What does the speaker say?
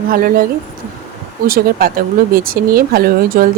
ভালো লাগে। পুঁই শাকের পাতাগুলো বেছে নিয়ে ভালোভাবে জল।